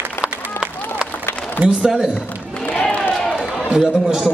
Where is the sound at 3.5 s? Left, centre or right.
Centre.